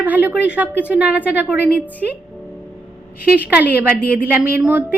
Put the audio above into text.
ভালো করে সব কিছু নাড়াচাড়া করে নিচ্ছি। শেষকালে এবার দিয়ে দিলাম এর মধ্যে।